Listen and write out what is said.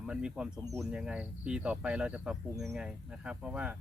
มันมีความสมบูรณ์ยังไง ปีต่อไปเราจะปรับปรุงยังไงนะครับ เพราะว่า